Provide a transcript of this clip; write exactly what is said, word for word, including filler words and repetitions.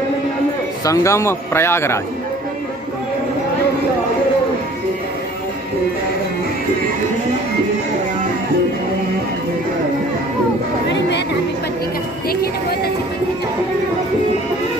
Sangam Prayagraj. अरे मैं धार्मिक पत्रिका देखिए ना, बहुत अच्छी पत्रिका।